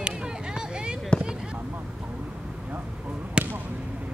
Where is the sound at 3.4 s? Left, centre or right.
Right.